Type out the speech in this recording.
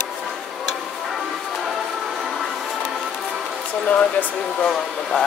So now I guess we can go around the back.